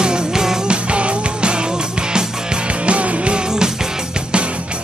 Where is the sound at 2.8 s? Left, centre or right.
Right.